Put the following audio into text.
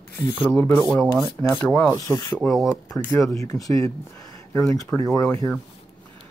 And you put a little bit of oil on it, and after a while it soaks the oil up pretty good. As you can see, everything's pretty oily here.